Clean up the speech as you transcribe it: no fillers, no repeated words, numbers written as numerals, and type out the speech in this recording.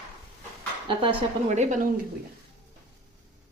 आता असे आपण वडे बनवून घेऊया.